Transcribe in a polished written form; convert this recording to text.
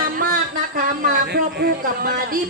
มากนะคะ มาควบคู่กับมาดี้